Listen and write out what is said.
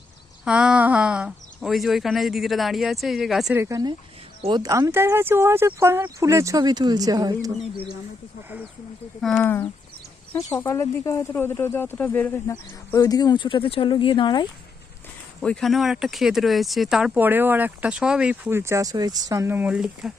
হ্যাঁ হ্যাঁ, ওই যে ওইখানে যে দিদিটা দাঁড়িয়ে আছে, এই যে গাছের এখানে। ও আমি তাই ভাবছি ও হয়তো ফুলের ছবি তুলছে হয়তো। হ্যাঁ হ্যাঁ, সকালের দিকে হয়তো রোদে রোদে অতটা বেরোয় না। ওইদিকে উঁচুটাতে চলো গিয়ে দাঁড়াই। ওইখানেও আর একটা ক্ষেত রয়েছে, তারপরেও আর একটা, সব এই ফুল চাষ হয়েছে চন্দ্রমল্লিকা।